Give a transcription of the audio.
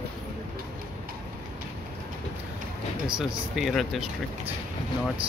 This is Theater District, North.